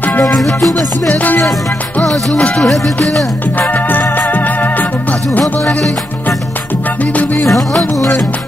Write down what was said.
لا غير انتوما سبابية زوجتوها بالدلع طمعتوها malgré بيني وبينها أموري.